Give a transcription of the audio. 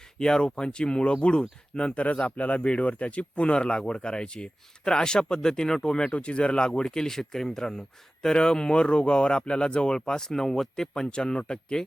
या रोपांची मुळं बुडून नंतरच आपल्याला बेडवर त्याची पुनर्लागवड करायची आहे. तर अशा पद्धतीनं टोमॅटोची जर लागवड केली शेतकरी मित्रांनो, तर मर रोगावर आपल्याला जवळपास 90 ते 95%